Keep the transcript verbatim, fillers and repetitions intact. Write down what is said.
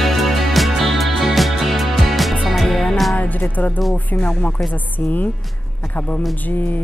Eu sou a Mariana, diretora do filme Alguma Coisa Assim. Acabamos de